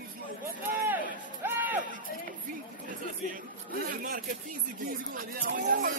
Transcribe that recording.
Ele marca 15 gols.